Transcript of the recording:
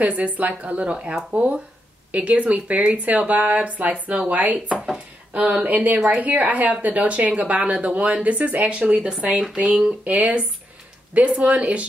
Because it's like a little apple. It gives me fairy tale vibes, like Snow White. And then right here I have the Dolce & Gabbana, the one. This is actually the same thing as this one. It's